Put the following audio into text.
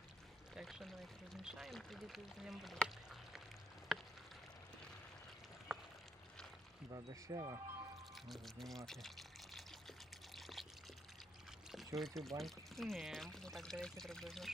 Так що давайте розмішаємо, тоді тут зальємо водичкою. Да, дешева. Можу знімати. Чого цю баньку? Ні, буду так дивитися приблизно.